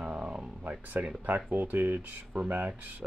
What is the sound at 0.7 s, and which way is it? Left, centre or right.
Speech, right.